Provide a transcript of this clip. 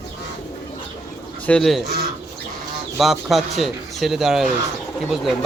ছেলে বাপ খাচ্ছে, ছেলে দাঁড়ায় রয়েছে, কি বুঝলেন?